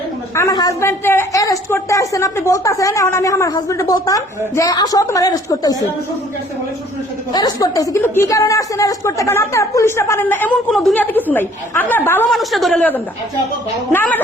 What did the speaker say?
আমার হাজবেন্ডের অ্যারেস্ট করতে আসছেন আপনি বলতাছেন, এখন আমি আমার হাজবেন্ডে বলতাম যে আসো তোমার অ্যারেস্ট করতে আসছে, অ্যারেস্ট করতে আসছে, কিন্তু কি কারণে আসছেন অ্যারেস্ট করতে? কারণ আপনারা পুলিশটা পারেন না এমন কোন দুনিয়াতে কিছু নাই। আপনার ভালো মানুষটা ধরে লয়ে যান না। আমার।